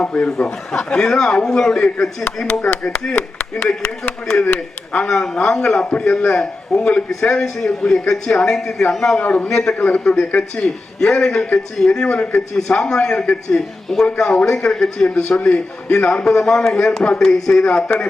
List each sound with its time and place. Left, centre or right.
0.0 s speech: left
0.3 s a man's voice: centre
2.5 s a man's voice: left
5.8 s speech: left
6.3 s a man's voice: centre
9.1 s speech: left
9.5 s a man's voice: centre
9.7 s a man's voice: left
12.5 s a man's voice: centre